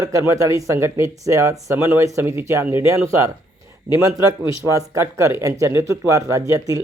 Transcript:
कर्मचारी संघटनेच्या समन्वय समितीच्या निर्णयानुसार निमंत्रक विश्वास काटकर यांच्या नेतृत्वात राज्यातील.